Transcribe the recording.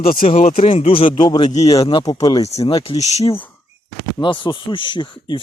Цигалатрин дуже добре діє на попелиці, на кліщів, на сосущих і